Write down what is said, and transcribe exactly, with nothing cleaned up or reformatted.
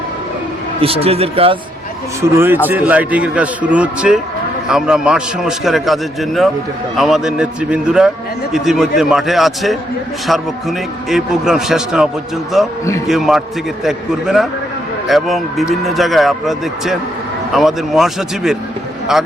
স্টেজের কাজ শুরু হয়েছে, লাইটিংয়ের কাজ শুরু হচ্ছে। আমরা মাঠ সংস্কারের কাজের জন্য আমাদের নেতৃবৃন্দরা ইতিমধ্যে মাঠে আছে। সার্বক্ষণিক এই প্রোগ্রাম শেষ না হওয়া পর্যন্ত কেউ মাঠ থেকে ত্যাগ করবে না। এবং বিভিন্ন জায়গায় আপনারা দেখছেন আমাদের মহাসচিবের।